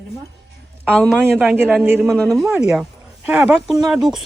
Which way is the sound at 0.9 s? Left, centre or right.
Centre.